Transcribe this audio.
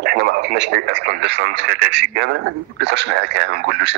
حنا ما عرفناش أصلا باش نتفادى هادشي كامل. ما نهضرش معاه كاع نقول له.